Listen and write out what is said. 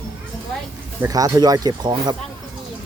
แม่ค้าทยอยเก็บของครับ